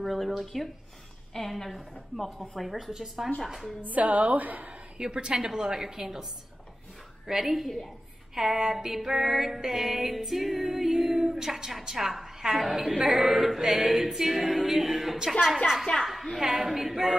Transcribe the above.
Really, really cute. And there's multiple flavors, which is fun. Chocolate. So you pretend to blow out your candles. Ready? Yes. Happy birthday to you. Cha cha cha. Happy birthday to you. Cha cha cha cha. Happy birthday.